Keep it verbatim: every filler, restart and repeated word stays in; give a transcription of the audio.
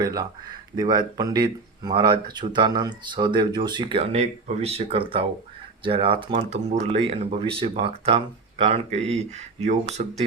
પહેલાં દેવાયત પંડિત, મહારાજ અચ્યુતાનંદ, સહદેવ જોશી કે અનેક ભવિષ્યકર્તાઓ જ્યારે હાથમાં તંબુર લઈ અને ભવિષ્ય ભાખતા, કારણ કે એ યોગ શક્તિ.